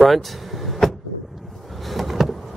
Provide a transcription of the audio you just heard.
Front.